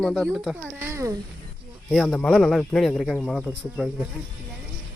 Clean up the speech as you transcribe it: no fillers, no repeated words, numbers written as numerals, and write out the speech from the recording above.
வந்தால் அப்படித்தான். ஏய், அந்த மலை நல்லா இருக்கு. பின்னாடி அங்கே இருக்காங்க மலை பார்க்க சூப்பராக இருக்கு.